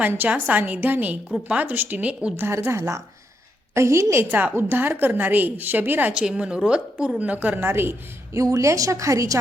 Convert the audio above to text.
सानिध्याने कृपादृष्टीने उद्धार झाला. अहिल्येचा उद्धार करणारे, शबरीचे मनोरथ पूर्ण करणारे, इवल्याशा खारीच्या.